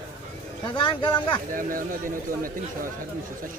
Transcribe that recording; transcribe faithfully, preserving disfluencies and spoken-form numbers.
যান গেলাম গা। এটা আপনার অন্য দিন হয়তো তিনশো সাড়ে তিনশো চারশো।